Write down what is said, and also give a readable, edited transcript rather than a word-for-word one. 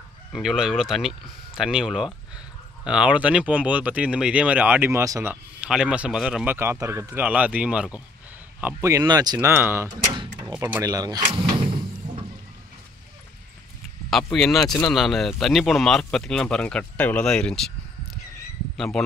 இங்கே இவ்வளோ தண்ணி இவ்வளோ அவ்வளோ தண்ணி போகும்போது பார்த்தீங்கன்னா இந்த மாதிரி இதே மாதிரி ஆடி மாதம் தான். ஆடி மாதம் பார்த்தா ரொம்ப காற்று இருக்கிறதுக்கு அலை அதிகமாக இருக்கும். அப்போ என்ன ஆச்சுன்னா, ஓப்பன் பண்ணிடலாருங்க. அப்போ என்ன ஆச்சுன்னா, நான் தண்ணி போன மார்க் பார்த்திங்கன்னா பாருங்கள், கரெக்டாக இவ்வளோ தான் இருந்துச்சு. நான் போன.